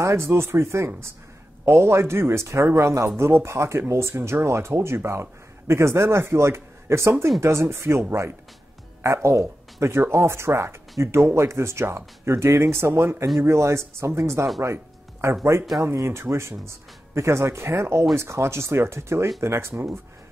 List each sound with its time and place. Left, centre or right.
0.0 s speech: right
15.8 s speech: right